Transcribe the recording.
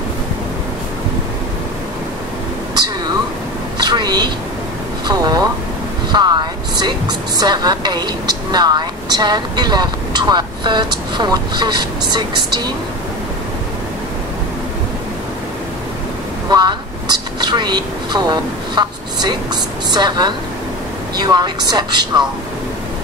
2, 3, 4, 5, 6, 7, 8, 9, 10, 11, 12, 13, 14, 15, 16. 1, 2, 3, 4, 5, 6, 7. You are exceptional.